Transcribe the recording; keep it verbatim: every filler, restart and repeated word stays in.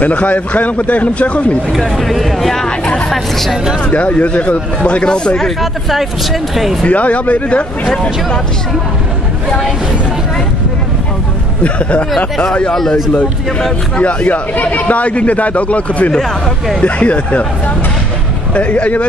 En dan ga je, ga je nog wat tegen hem zeggen of niet? Ja, hij krijgt vijftig cent. Ja, je zegt, mag ik een handtekening? Hij gaat er vijftig cent geven. Ja, ja, weet je het, hè? Heb je het laten zien? Ja, leuk, leuk. Ja, ja. Nou, ik denk dat hij het ook leuk gaat vinden. Ja, oké. Ja, ja. En, en je weet